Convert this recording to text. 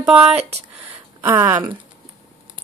Bought.